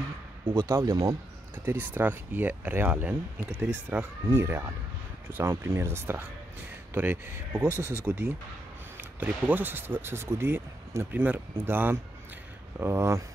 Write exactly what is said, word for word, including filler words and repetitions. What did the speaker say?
Ugotavljamo, kateri strah je realen in kateri strah ni realen. Če vzamemo primer za strah. Torej, pogosto se zgodi, torej, pogosto se, se zgodi, na primer, da uh,